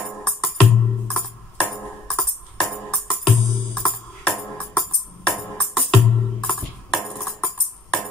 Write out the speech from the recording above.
(no speech)